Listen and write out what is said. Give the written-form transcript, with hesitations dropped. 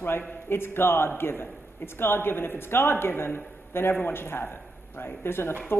Right? It's God-given. It's God-given. If it's God-given, then everyone should have it, right? There's an authority.